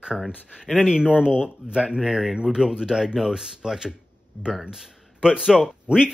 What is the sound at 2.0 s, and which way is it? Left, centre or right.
Speech, centre.